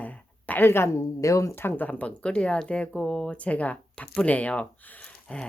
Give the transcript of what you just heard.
빨간 매운탕도 한번 끓여야 되고 제가 바쁘네요.